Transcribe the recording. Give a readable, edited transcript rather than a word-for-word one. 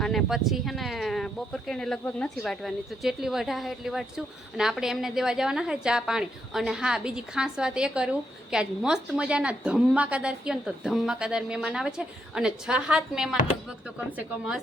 અને પછી હે ને બપોર કહીને લગભગ નથી વાટવાની, તો જેટલી વઢા હે એટલી વાટશું. અને આપણે એમને દેવા જવાના હે ચા પાણી. અને હા, બીજી ખાસ વાત એ કરું કે આજ મસ્ત મજાના ધમાકાદાર કયો ને તો ધમાકાદાર મહેમાન આવે છે અને 6-7 મહેમાન લગભગ તો કમસે કમ.